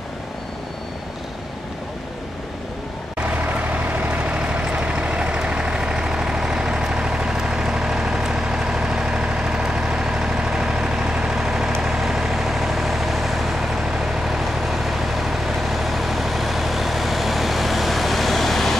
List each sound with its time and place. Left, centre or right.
3.2 s vehicle: right; by 18.8 s centre